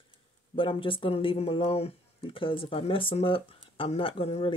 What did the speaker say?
But I'm just going to leave them alone because if I mess them up, I'm not going to really